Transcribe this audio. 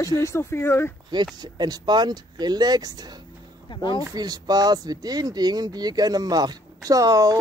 Nicht so viel. Richtig entspannt, relaxed. Genau. Und viel Spaß mit den Dingen, die ihr gerne macht. Ciao.